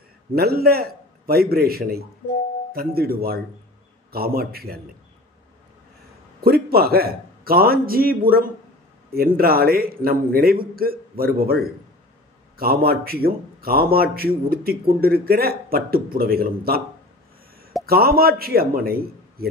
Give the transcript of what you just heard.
நல்ல வைப்ரேஷனை தந்திடுவாள் காமாட்சி அன்னை. குறிப்பாக காஞ்சிபுரம் என்றாலே நம் நினைவுக்கு வருபவள் காமாட்சியும் காமாட்சி உடுத்தி கொண்டிருக்கிற பட்டுப்புடவைகளும் தான். காமாட்சி அம்மனை.